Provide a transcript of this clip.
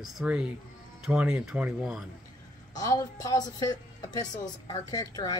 3, 20 and 21. All of Paul's epistles are characterized.